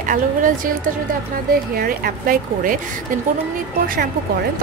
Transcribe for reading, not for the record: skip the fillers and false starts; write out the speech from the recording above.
aloe vera জেলটা যদি আপনাদের হেয়ারে অ্যাপ্লাই করে দেন 15 মিনিট পর শ্যাম্পু করেন,